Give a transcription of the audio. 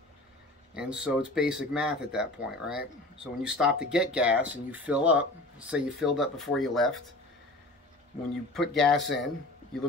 And so it's basic math at that point, right? So when you stop to get gas and you fill up, say you filled up before you left, when you put gas in, you look